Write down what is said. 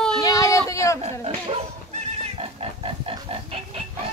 Nie, ale to nie robię teraz.